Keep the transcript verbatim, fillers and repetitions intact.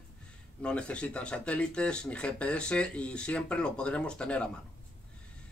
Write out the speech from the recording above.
No necesitan satélites ni G P S y siempre lo podremos tener a mano.